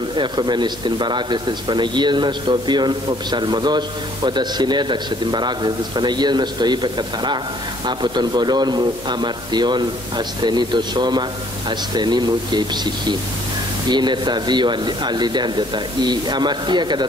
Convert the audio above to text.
Έχουμε στην παράκληση της Παναγίας μας, το οποίο ο ψαλμοδός όταν συνέταξε την παράκληση της Παναγίας μας το είπε καθαρά: από των πολλών μου αμαρτιών ασθενεί το σώμα, ασθενεί μου και η ψυχή. Είναι τα δύο αλληλένδετα. Η αμαρτία κατά